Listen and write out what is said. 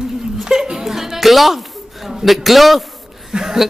Cloth. The cloth.